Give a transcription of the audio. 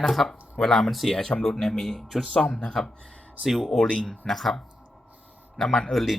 นะครับ เวลามันเสียชำรุดเนี่ยมีชุดซ่อมนะครับซีล O-ring นะครับ น้ำมัน Öhlins.